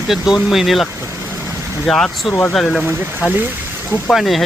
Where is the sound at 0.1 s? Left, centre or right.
Centre.